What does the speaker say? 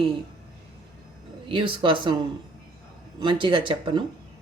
Use కోసం మంచిగా చెప్పను.